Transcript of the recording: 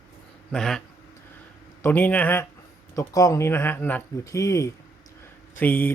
นะฮะ ตัวนี้นะฮะ ตัวกล้องนี้นะฮะ หนักอยู่ที่